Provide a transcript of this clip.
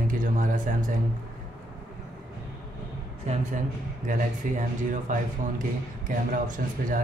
कि जो हमारा Samsung Galaxy M05 phone के कैमरा ऑप्शंस पे जा।